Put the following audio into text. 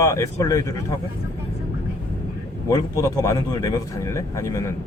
에스컬레이드를 타고 월급보다 더 많은 돈을 내면서 다닐래? 아니면은